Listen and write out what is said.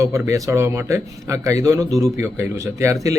ઉપર બેસાડવા માટે આ કાયદોનો દુરુપયોગ કર્યું છે. ત્યારથી.